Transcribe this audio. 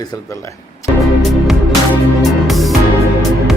செலுத்தலை.